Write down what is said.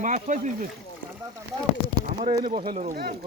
মাছ পাইছিস বেশি, আমার এনে বসাইলো রঘু।